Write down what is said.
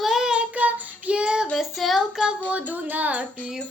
Лелека, п'є веселка воду напів.